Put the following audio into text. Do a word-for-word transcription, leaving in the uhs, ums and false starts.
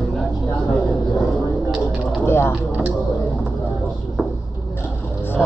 Yeah.